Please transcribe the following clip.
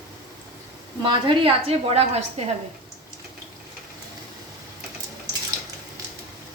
মাঝারি আঁচে বড়া ভাজতে হবে।